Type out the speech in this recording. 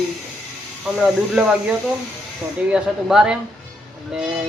હમણાં દૂધ લેવા ગયો હતો તો ટીવીએસ હતું બારે, એટલે.